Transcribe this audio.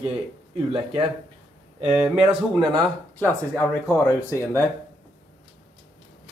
Urläcker. Medan honorna, klassisk Arikara-utseende.